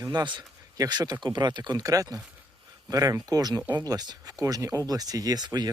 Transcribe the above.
У нас, якщо так обрати конкретно, беремо кожну область, в кожній області є своє.